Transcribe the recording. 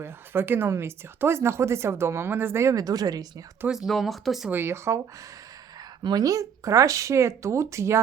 В спокійному місці. Хтось знаходиться вдома. У мене знайомі дуже різні. Хтось вдома, хтось виїхав. Мені краще тут, я.